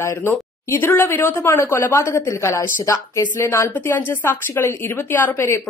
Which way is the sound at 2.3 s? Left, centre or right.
Left.